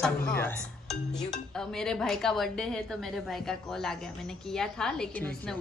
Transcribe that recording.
मेरे भाई का बर्थडे है तो मेरे भाई का कॉल आ गया, मैंने किया था लेकिन उसने।